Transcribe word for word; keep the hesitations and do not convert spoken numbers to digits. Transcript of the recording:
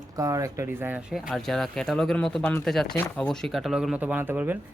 চমৎকার একটা ডিজাইন আসে। আর যারা ক্যাটালগের মতো বানাতে চাচ্ছেন, অবশ্যই ক্যাটালগের মতো বানাতে পারবেন।